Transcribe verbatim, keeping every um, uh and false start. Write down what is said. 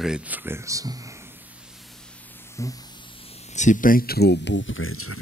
Être vrai, ça. C'est bien trop beau pour être vrai.